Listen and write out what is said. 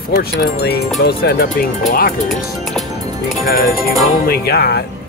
Fortunately, those end up being blockers because you've only got